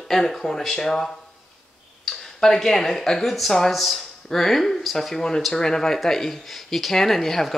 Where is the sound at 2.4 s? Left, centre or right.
Centre.